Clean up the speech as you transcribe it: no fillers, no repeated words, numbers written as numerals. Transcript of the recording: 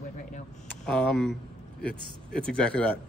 Right now? It's exactly that.